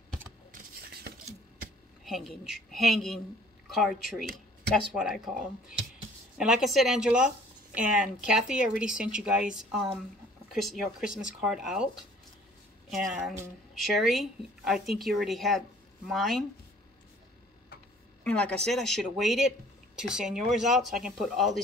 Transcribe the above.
Hanging card tree. That's what I call them. And like I said, Angela and Kathy, I already sent you guys your Christmas card out. And Sherry, I think you already had mine. And like I said, I should have waited to send yours out so I can put all these.